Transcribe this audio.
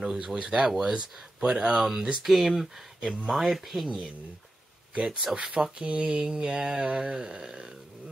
Know whose voice that was, but this game, in my opinion, gets a fucking